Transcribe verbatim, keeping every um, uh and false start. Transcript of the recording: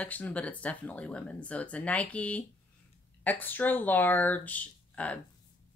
But it's definitely women's. So it's a Nike extra large uh,